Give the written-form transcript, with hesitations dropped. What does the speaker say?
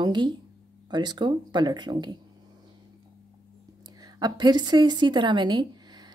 और इसको पलट लूँगी। अब फिर से इसी तरह मैंने